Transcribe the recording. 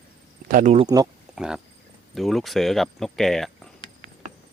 ถ้าดูลูกนกนะครับ ดูลูกเสือกับนกแก่